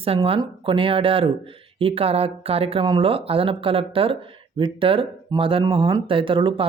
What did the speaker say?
సంగ్వాన్ కొనియాడారు. ఈ కార్యక్రమంలో అదనపు కలెక్టర్ విక్టర్, మదన్ మోహన్ తదితరులు.